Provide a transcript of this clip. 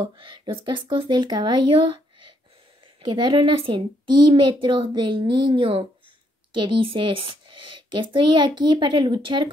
Los cascos del caballo quedaron a centímetros del niño. ¿Qué dices? Que estoy aquí para luchar.